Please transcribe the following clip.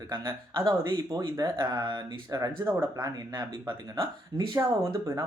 இருக்காங்க. அதாவது இப்போ இந்த ரஞ்சிதாவோட பிளான் என்ன அப்படின்னு பார்த்தீங்கன்னா, நிஷாவை வந்து பார்த்தீங்கன்னா